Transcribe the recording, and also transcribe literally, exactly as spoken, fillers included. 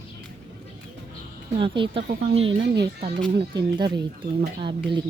Nakita ko kanina may talong na tinda rito. Makabili.